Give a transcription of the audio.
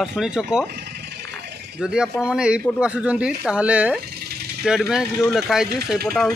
ବାସୁଣୀ ଛକ। ଯଦି ଆପଣମାନେ ଏଇପଟୁ ଆସୁଛନ୍ତି, ତାହେଲେ ଷ୍ଟେଟ୍ ବ୍ୟାଙ୍କ ଯେଉଁ ଲେଖା ହେଇଛି ସେଇପଟା।